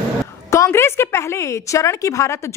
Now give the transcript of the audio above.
कांग्रेस के पहले चरण की भारत।